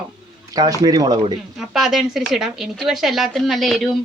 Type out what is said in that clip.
കാശ്മീരി മുളക് പൊടി. അപ്പൊ അതനുസരിച്ച് ഇടാം. എനിക്ക് പക്ഷെ എല്ലാത്തിനും നല്ല എരിവും.